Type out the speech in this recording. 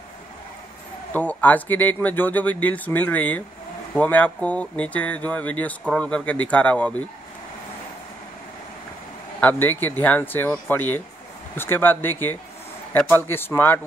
तो आज की डेट में जो जो भी डील्स मिल रही है वो मैं आपको नीचे जो है वीडियो स्क्रॉल करके दिखा रहा हूँ अभी। आप देखिए ध्यान से और पढ़िए। उसके बाद देखिए एप्पल की स्मार्ट।